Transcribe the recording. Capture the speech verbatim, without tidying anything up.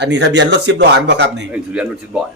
อันนี้ทะเบียนรถสิบล้ออันบ่ครับนี่ ไอ้ทะเบียนรถสิบล้อ